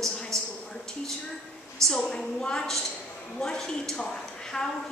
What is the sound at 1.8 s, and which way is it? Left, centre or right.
Speech, right.